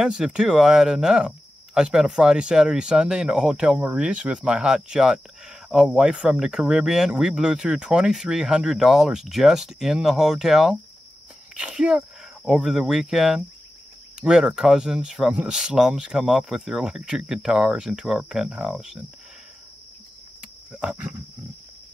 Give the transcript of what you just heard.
Expensive too, I ought to know. I spent a Friday, Saturday, Sunday in the Hotel Maurice with my hotshot wife from the Caribbean. We blew through $2,300 just in the hotel. Yeah, over the weekend. We had our cousins from the slums come up with their electric guitars into our penthouse. And